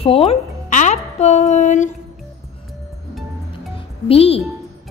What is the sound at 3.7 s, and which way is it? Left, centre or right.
Music, left.